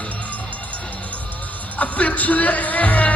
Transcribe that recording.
I've been to the